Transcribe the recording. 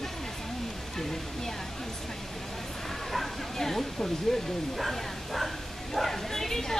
Yeah, he was trying to. It worked pretty good, didn't it? Yeah.